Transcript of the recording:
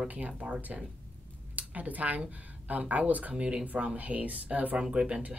Working at Barton. At the time, I was commuting from Great Bend to